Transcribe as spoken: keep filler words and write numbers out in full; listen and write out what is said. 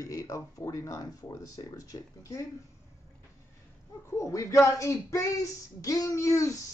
Eight of forty-nine for the Sabres, Jake McCabe. Oh, cool. We've got a base game used.